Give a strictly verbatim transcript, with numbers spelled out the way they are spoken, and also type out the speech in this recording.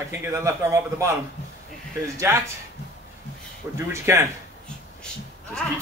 I can't get that left arm up at the bottom. It's jacked, but do what you can. Just keep